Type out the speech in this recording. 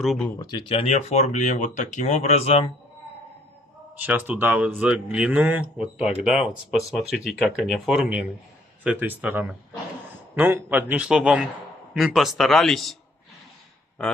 Трубы вот эти, они оформлены вот таким образом. Сейчас туда вот загляну, вот так, да, вот посмотрите, как они оформлены с этой стороны. Ну, одним словом, мы постарались.